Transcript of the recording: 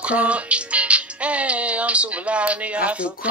Crunk. Hey, I'm super loud, nigga. I feel crunk.